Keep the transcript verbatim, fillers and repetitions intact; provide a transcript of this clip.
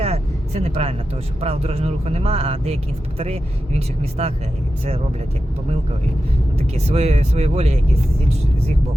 Це неправильно, тому що правил дорожнього руху нема, а деякі інспектори в інших містах е, це роблять як помилку і, ну, такі свої, свої волі якісь з, інш, з їх боку.